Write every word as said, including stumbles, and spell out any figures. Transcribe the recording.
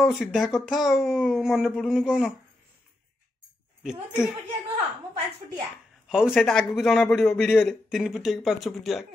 ସିଧା କଥା ଆଉ ମନେ ପଡୁନି କଣ? ଏତେ ମୁଁ ତିନି ଫୁଟିଆ ନୁହଁ, ମୁଁ ପାଞ୍ଚ ଫୁଟିଆ। ହଉ, ସେଇଟା ଆଗକୁ ଜଣା ପଡିବ ଭିଡିଓରେ, ତିନି ଫୁଟିଆ କି ପାଞ୍ଚ ଫୁଟିଆ।